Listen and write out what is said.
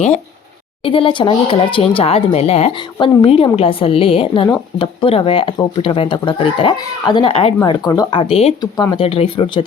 ಇದೆಲ್ಲ ಚೆನ್ನಾಗಿ colour change ಆದಮೇಲೆ ಒಂದು ಮೀಡಿಯಮ್ ಗ್ಲಾಸಲ್ಲಿ ನಾನು ದಪ್ಪ ರವೆ ಅಥವಾ ಉಪ್ಪಿಟ್ಟು ರವೆ ಅಂತ ಕೂಡ ಕರೀತಾರೆ, ಅದನ್ನು ಆ್ಯಡ್ ಮಾಡಿಕೊಂಡು ಅದೇ ತುಪ್ಪ ಮತ್ತು ಡ್ರೈ ಫ್ರೂಟ್ ಜೊತೆ.